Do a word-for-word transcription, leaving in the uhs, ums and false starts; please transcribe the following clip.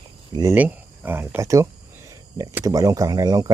Keliling. Ha, lepas tu kita buat longkang. Dan longkang.